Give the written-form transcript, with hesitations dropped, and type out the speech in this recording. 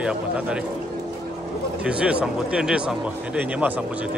ཡག་པོ་ད་ད་རེས། དུས་ཚོད་བཟང་པོ་རྟེན་འབྲེལ་བཟང་པོ་དེ་འདྲའི་ཉི་མ་བཟང་པོ་ཅིག་